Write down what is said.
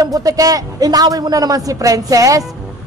Butike, inaway mo na naman si Princess?